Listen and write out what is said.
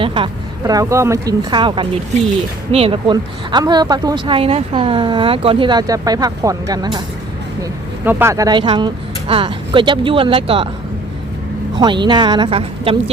นะคะเราก็มากินข้าวกันอยู่ที่นี่ทุกคนอำเภอปักธงชัยนะคะ ก่อนที่เราจะไปพักผ่อนกันนะคะ นี่น้องปะก็ได้ทั้ง ก๋วยจับยวนและก็ หอยนานะคะจำ